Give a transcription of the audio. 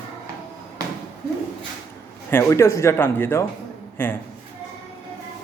হ্যাঁ, ওইটাও সোজা টান দিয়ে দাও। হ্যাঁ।